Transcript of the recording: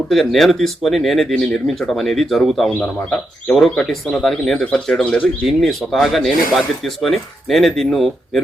పూర్తిగా నేను తీసుకొని నేనే దీన్ని నిర్మించడం అనేది జరుగుతూ ఉందన్నమాట. ఎవరో కట్టిస్తున్న దానికి నేను రిఫర్ చేయడం లేదు. దీన్ని స్వతహాగా నేనే బాధ్యత తీసుకొని నేనే దీన్ని.